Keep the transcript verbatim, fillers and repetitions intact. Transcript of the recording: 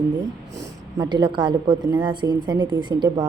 మట్టిలో కాలిపోతున్నది. ఆ సీన్స్ అన్ని తీసింటే బాగా.